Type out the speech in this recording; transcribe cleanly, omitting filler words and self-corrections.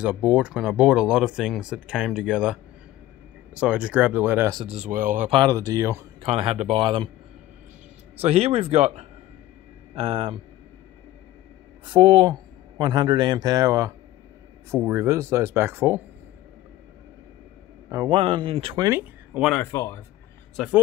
I bought when I bought a lot of things that came together. So I just grabbed the lead acids as well. A part of the deal, kind of had to buy them. So here we've got four 100 amp hour Fullrivers, those back four. 120, 105. So four